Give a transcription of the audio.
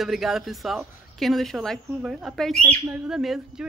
Obrigada, pessoal. Quem não deixou o like, por favor, aperte aí que me ajuda mesmo, de